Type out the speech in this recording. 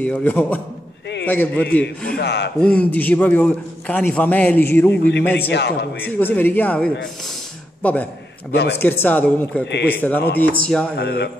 Proprio. Sì, Sai che vuol dire? 11 proprio cani famelici, ruvi in mezzo al campo. Sì, così mi richiama. Vabbè, abbiamo scherzato comunque, ecco, questa è la notizia.